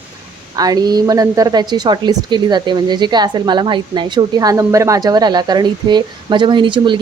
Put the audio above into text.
आणि मग नंतर त्याची शॉर्टलिस्ट केली जाते, म्हणजे जे काय असेल मला माहीत नाही. शेवटी हा नंबर माझ्यावर आला, कारण इथे माझ्या बहिणीची मुलगी.